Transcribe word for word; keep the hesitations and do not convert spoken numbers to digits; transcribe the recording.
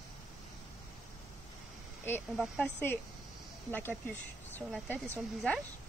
Et on va passer la capuche sur la tête et sur le visage.